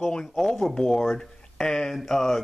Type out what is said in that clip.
Going overboard and